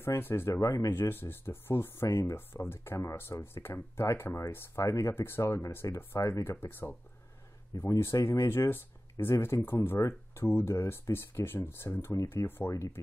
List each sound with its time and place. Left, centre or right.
0.0 s speech: left
0.6 s speech: left
0.9 s speech: left
8.0 s speech: left